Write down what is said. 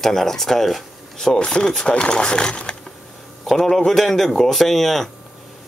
たなら使える。そう、すぐ使いこなせる。この6点で5000円。